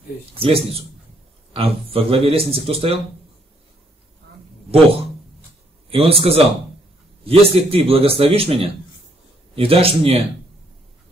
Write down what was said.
Лестницу. А во главе лестницы кто стоял? Бог. И он сказал: если ты благословишь меня и дашь мне